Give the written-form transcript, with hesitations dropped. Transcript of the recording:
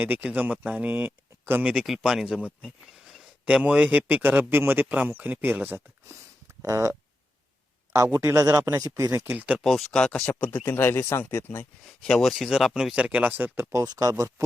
देखील जमत नाही आणि कमी देखील पाणी जमत नाही. त्यामुळे हे पीक रब्बीमध्ये प्रामुख्याने पेरलं जातं. आगुटीला जर आपण याची पेरणी केली तर पाऊस काळ कशा पद्धतीने राहिले सांगता येत नाही. ह्या वर्षी जर आपण विचार केला असेल तर पाऊस काळ भरपूर.